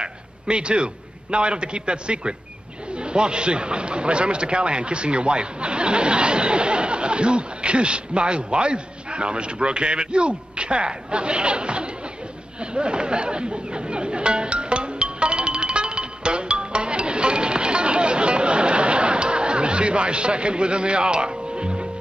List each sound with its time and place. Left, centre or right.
0.0 s a sound: right
1.3 s a man's voice: right
12.5 s chatter: right